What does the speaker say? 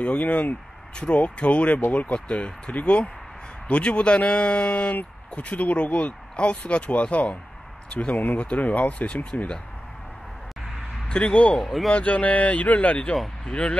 여기는 주로 겨울에 먹을 것들, 그리고 노지보다는 고추도 그러고 하우스가 좋아서 집에서 먹는 것들은 이 하우스에 심습니다. 그리고 얼마 전에 일요일 날이죠. 일요일.